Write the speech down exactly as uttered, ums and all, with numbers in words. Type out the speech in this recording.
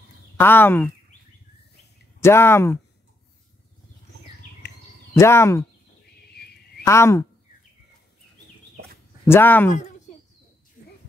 আম, জাম, জাম, আম, জাম।